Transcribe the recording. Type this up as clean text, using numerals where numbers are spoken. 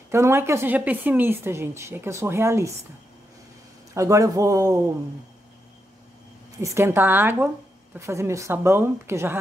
Então não é que eu seja pessimista, gente, é que eu sou realista. Agora eu vou esquentar a água para fazer meu sabão, porque eu já